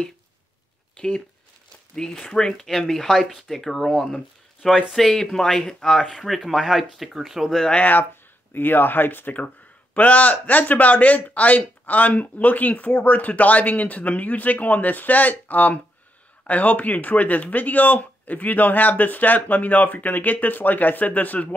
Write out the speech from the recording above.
Keep the shrink and the hype sticker on them. So I saved my shrink and my hype sticker so that I have the hype sticker. But that's about it. I'm looking forward to diving into the music on this set. I hope you enjoyed this video. If you don't have this set, let me know if you're going to get this. Like I said, this is